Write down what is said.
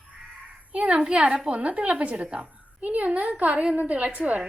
ഇനി നമുക്ക് ഈ അരപ്പൊന്ന് തിളപ്പിച്ചെടുക്കാം. ഇനി ഒന്ന് കറി ഒന്ന് തിളച്ച് വരണം.